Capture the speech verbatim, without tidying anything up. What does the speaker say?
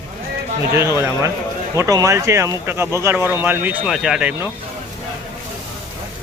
તમે જોઈ શકો છો, આ માલ મોટો માલ છે, અમુક ટકા બગાડવાળો માલ મિક્સમાં છે આ ટાઈપનો.